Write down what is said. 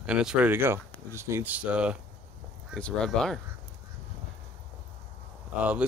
And it's ready to go. It just needs the right buyer.